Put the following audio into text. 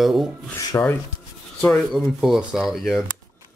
Oh, shite. Sorry, let me pull this out again.